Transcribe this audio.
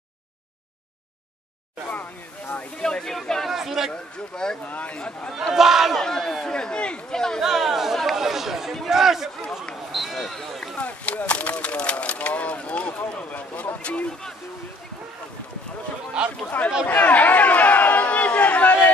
Surek! Wal! Jest!